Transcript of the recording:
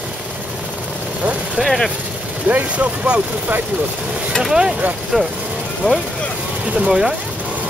Huh? Geërfd. Nee, is zelf gebouwd toen ik 15 was. Echt waar? Ja. Zo. Mooi. Ziet er mooi uit.